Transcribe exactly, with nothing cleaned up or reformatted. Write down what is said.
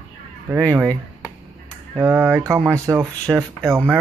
But anyway, uh, I call myself Chef Elmero.